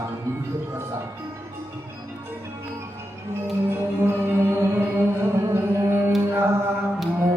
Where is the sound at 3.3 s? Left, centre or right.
Right.